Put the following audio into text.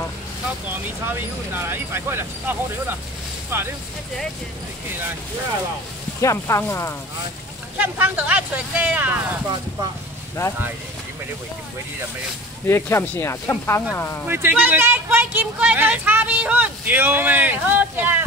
炒大面炒米粉，来100块啦，100块就好啦，100了。来。欠芳啊！欠芳就爱揣这啦。 100。来。你咧欠啥？欠芳啊！龟鸡、龟金龟都炒米粉。对咩？好食。